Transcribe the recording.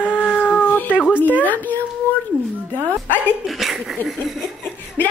¿Te gusta? Mira, mi amor, mira. Ay. Mira.